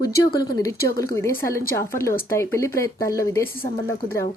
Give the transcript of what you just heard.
ఉద్యోగులకు, నిరుద్యోగులకు విదేశాల నుంచి ఆఫర్లు వస్తాయి. పెళ్లి ప్రయత్నాల్లో విదేశీ సంబంధం కుదిరే